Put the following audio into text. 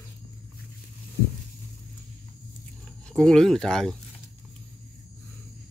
Cuốn lưới này trời.